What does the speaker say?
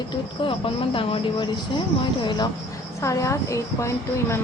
এইটোতকৈ অকণমান ডাঙৰ দিব দিছে। মই ধৰি লওক 8.5, 8.2 ইমান।